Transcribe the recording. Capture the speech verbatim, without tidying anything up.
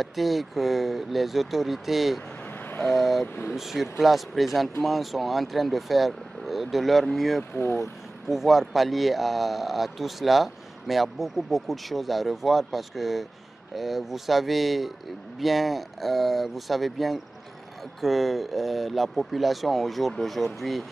Que les autorités euh, sur place présentement sont en train de faire de leur mieux pour pouvoir pallier à, à tout cela. Mais il y a beaucoup, beaucoup de choses à revoir parce que euh, vous savez bien, euh, vous savez bien que euh, la population au jour d'aujourd'hui.